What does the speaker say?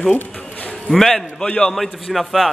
Ihop. Men vad gör man inte för sina fans?